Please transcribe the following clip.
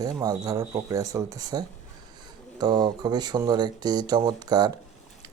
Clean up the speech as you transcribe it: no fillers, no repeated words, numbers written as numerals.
মাছ ধরার প্রক্রিয়া চলতেছে। তো খুবই সুন্দর একটি চমৎকার।